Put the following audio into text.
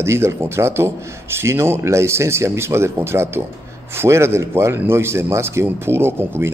Al contrato, sino la esencia misma del contrato, fuera del cual no existe más que un puro concubinato.